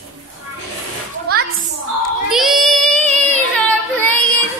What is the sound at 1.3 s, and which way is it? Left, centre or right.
Children playing, right.